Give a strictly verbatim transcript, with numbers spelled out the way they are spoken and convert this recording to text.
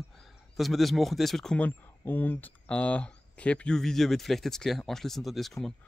Dass wir das machen, das wird kommen und ein Cab View Video wird vielleicht jetzt gleich anschließend an das kommen.